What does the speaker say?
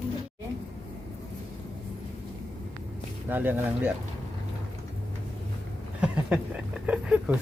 ดาวเรืองกำลังเลือก